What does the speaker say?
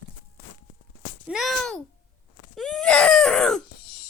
No! No!